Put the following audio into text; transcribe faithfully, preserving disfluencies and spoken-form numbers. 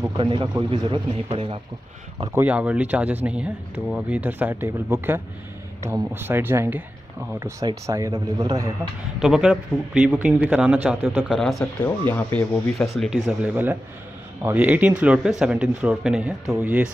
Book करने का कोई भी ज़रूरत नहीं पड़ेगा आपको और कोई आवरली चार्जेस नहीं है। तो अभी इधर side table book है तो हम उस साइड जाएंगे और उस साइड शायद अवेलेबल रहेगा। तो अगर आप प्री बुकिंग भी कराना चाहते हो तो करा सकते हो, यहाँ पे वो भी फैसिलिटीज़ अवेलेबल है। और ये एटीन फ्लोर पे, सेवनटीन फ्लोर पे नहीं है। तो ये।